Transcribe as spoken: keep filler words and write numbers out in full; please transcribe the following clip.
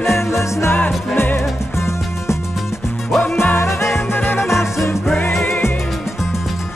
Endless nightmare. What might have ended in a massive grave.